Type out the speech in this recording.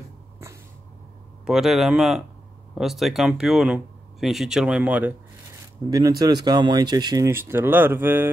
Părerea mea, ăsta e campionul, fiind și cel mai mare. Bineînțeles că am aici și niște larve.